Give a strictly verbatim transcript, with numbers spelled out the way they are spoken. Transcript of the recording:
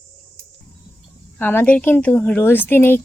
আমাদের কিন্তু রোজ দিন এই।